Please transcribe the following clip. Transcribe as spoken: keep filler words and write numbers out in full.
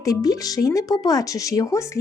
Ти більше й не побачиш його.